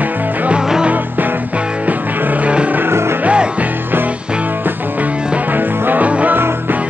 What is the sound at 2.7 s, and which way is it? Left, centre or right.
Music, right.